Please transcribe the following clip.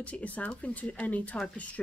Put it yourself into any type of strip.